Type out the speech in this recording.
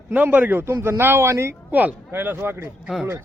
Number घेऊ, तुमचं नाव आणि कॉल. कैलास वाकडी. हा.